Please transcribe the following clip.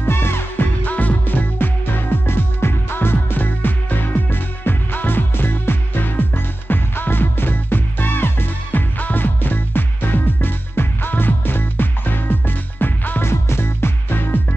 (no speech)